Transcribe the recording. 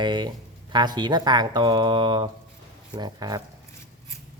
ทาสีหน้าต่างต่อ นะครับ